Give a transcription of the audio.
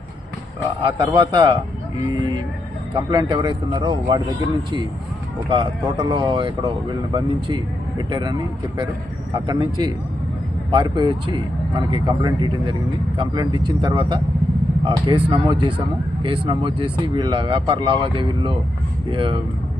ఆ తర్వాత ఈ కంప్లైంట్ ఎవరైతే ఉన్నారో వాడి దగ్గర నుంచి ఒక తోటలో ఎక్కడో వీళ్ళని బంధించి పెట్టారని చెప్పారు. అక్కడి నుంచి పారిపోయి వచ్చి మనకి కంప్లైంట్ ఇవ్వడం జరిగింది. కంప్లైంట్ ఇచ్చిన తర్వాత ఆ కేసు నమోదు చేశాము. కేసు నమోదు చేసి వీళ్ళ వ్యాపార లావాదేవీల్లో.